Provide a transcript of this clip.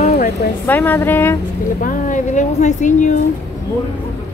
Alright, pues. Bye, madre. Dile bye. Dile, it was nice seeing you.